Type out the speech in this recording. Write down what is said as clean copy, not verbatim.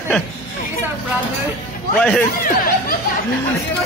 He's our brother. What is?